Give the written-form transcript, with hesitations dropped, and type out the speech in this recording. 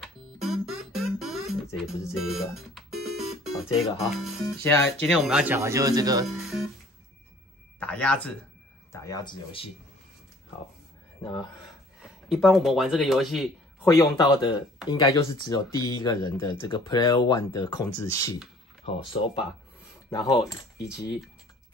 这也不是这一个，好，这个好。现在今天我们要讲的就是这个打鸭子游戏。好，那一般我们玩这个游戏会用到的，应该就是只有第一个人的这个 Player One 的控制器，好，手把，然后以及。